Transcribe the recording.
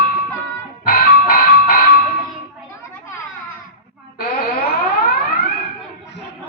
नमस्कार.